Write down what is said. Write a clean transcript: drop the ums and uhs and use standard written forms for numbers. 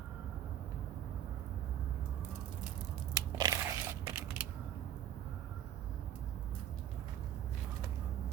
(no speech)